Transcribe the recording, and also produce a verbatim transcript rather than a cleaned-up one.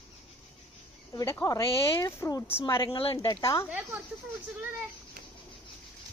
ഇവിടെ കുറേ ഫ്രൂട്ട്സ് മരങ്ങളുണ്ട് കേട്ടോ. കുറച്ച് ഫ്രൂട്ട്സുകൾ.